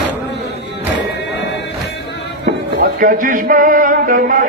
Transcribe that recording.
Aka jijman.